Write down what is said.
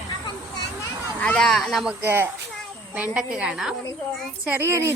അതാ നമുക്ക് വെണ്ടക്ക കാണാം. ചെറിയ.